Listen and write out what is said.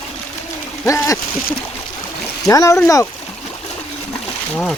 ഞാൻ അവിടെ ഉണ്ടാവും. ആ.